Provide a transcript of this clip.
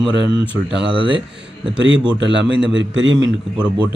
சொல்லிட்டாங்க. அதாவது இந்த பெரிய போட் எல்லாமே இந்த மாதிரி பெரிய மீனுக்கு போகிற போட்.